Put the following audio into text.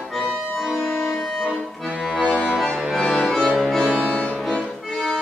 (no speech)